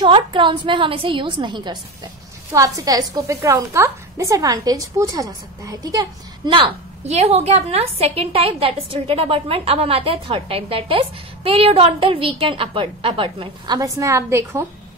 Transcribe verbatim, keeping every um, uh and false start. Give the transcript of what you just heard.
Short crowns में हम इसे यूज नहीं कर सकते। तो आपसे टेलीस्कोपिक क्राउन का डिसएडवांटेज पूछा जा सकता है, ठीक है। नाउ ये हो गया अपना second type, that is tilted abutment. अब हम आते हैं third type, that is periodontal weakened abutment. अब इसमें आप देखो।